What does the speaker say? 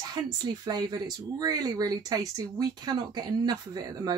Intensely flavoured. It's really, really tasty. We cannot get enough of it at the moment.